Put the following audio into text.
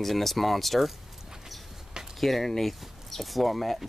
In this monster. Get underneath the floor mat and